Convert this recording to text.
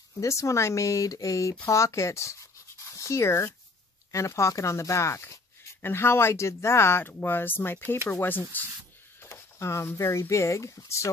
This one I made a pocket here and a pocket on the back. And how I did that was my paper wasn't very big, so